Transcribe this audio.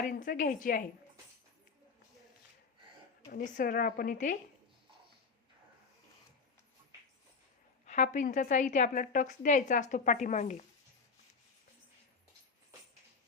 Inch घ्यायची आहे आणि सरळ आपण इथे हाफ इंचाचा इथे आपला टक्स द्यायचा असतो पाठीमागे.